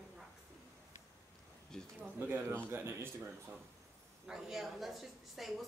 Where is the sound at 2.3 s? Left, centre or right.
Right.